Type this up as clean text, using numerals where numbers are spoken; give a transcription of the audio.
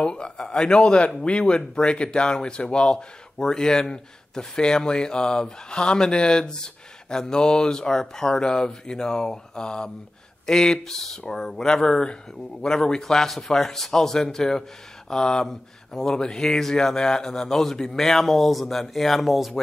I know that we would break it down and we'd say, well, we're in the family of hominids, and those are part of, apes or whatever we classify ourselves into. I'm a little bit hazy on that. And then those would be mammals, and then animals.